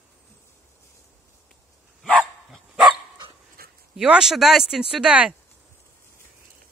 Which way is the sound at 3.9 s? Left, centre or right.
Centre.